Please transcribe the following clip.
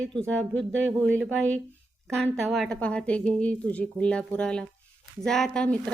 तुझा अभ्युदय होईल बाई. कांता वाट पाहते घेई तुझी कोल्हापुराला. जा आता मित्रा.